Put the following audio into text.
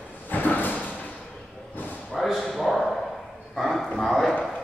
Why does she bark? Huh? Molly?